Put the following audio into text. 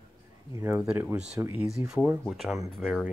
You know that it was so easy for, which I'm very